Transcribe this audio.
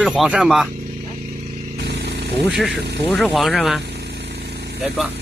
这是黄鳝吗？不是黄鳝吗？来装。